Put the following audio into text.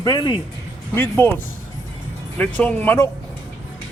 Belly, meatballs, lechong manok.